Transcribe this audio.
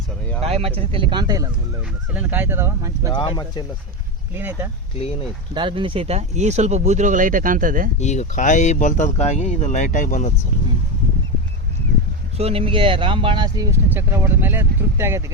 Sir. ಕಾಯಿ ಮಚ್ಚ ಇಲ್ಲಿ ಕಾಣ್ತಾ ಇಲ್ಲ? ಇಲ್ಲ ಇಲ್ಲ. ಎಲ್ಲ ಕಾಯ್ತದವ ಮಂಚ? ಯಾವ ಮಚ್ಚ ಇಲ್ಲ ಸರ್. ಕ್ಲೀನ್ ಐತಾ? ಕ್ಲೀನ್ ಐತಿ. ಡಾರ್ಕ್ ಗ್ರೀನಿಶ್ ಐತಾ? ಈ ಸ್ವಲ್ಪ ಬೂದಿ ರೋಗ ಲೈಟಾಗಿ ಕಾಣ್ತಾ ಇದೆ. ಈಗ ಕಾಯಿ ಬಲ್ತದಕ್ಕಾಗಿ ಇದು ಲೈಟಾಗಿ ಬಂದದ ಸರ್. ಸೊ ನಿಮಗೆ ರಾಮಬಾಣ ಶ್ರೀ ವಿಷ್ಣು ಚಕ್ರ ಹೊಡೆದ ಮೇಲೆ ತೃಪ್ತಿ ಆಗೈತೆ.